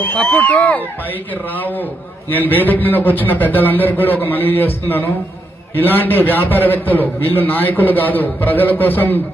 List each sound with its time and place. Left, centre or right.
0.0 s speech: left
2.3 s a man's voice: left